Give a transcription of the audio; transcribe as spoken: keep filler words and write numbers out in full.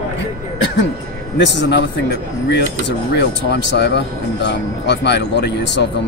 And this is another thing that real, is a real time saver, and um, I've made a lot of use of them.